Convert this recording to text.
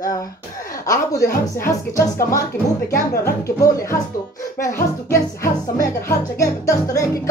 आप मुझे हक से हंस के चस्का मार के मुंह पे कैमरा रख के बोले हंस दो, मैं हंस दूं कैसे हंस मैं अगर हर जगह पे 10 तरह के।